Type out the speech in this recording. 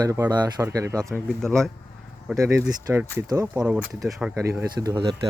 পাড়া সরকারি প্রাথমিক বিদ্যালয়, ওটা রেজিস্টার্ডকৃত, পরবর্তীতে সরকারি হয়েছে 2013।